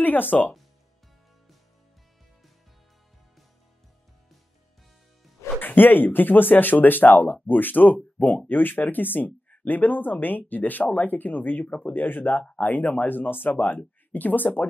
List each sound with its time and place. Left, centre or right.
0.0 s speech: left
5.6 s speech: left
11.6 s speech: left
11.9 s speech: left